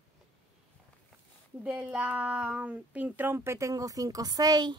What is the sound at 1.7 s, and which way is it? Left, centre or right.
Speech, right.